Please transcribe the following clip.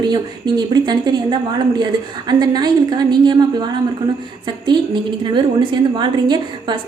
புரியும். நீங்கள் இப்படி தனித்தனியாக இருந்தால் வாழ முடியாது. அந்த நாய்களுக்காக நீங்கள் ஏமா அப்படி வாழாமல் இருக்கணும்? சக்தி, நீங்கள் ரெண்டு பேரும் ஒன்று சேர்ந்து வாழ்றீங்க. ஃபஸ்ட்.